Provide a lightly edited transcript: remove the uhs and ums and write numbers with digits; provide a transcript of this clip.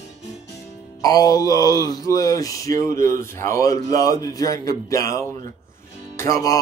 All those little shooters, how I love to drink them down. Come on.